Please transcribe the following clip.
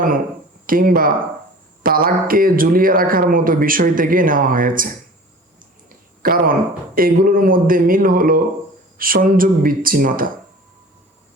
কিংবা তালাককে ঝুলিয়ে রাখার মতো বিষয় থেকে নেওয়া হয়েছে, কারণ এগুলোর মধ্যে মিল হলো সংযোগ বিচ্ছিন্নতা।